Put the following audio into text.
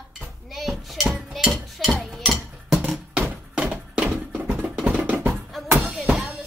Nature, nature, yeah. I'm walking down the